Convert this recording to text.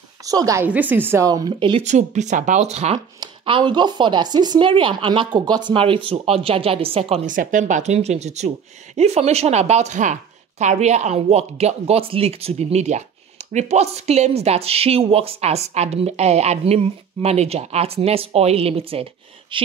So guys, this is a little bit about her. And we go further. Since Mariam Anako got married to Ojaja II in September 2022, information about her career and work got leaked to the media. Reports claims that she works as admin manager at Nest Oil Limited. She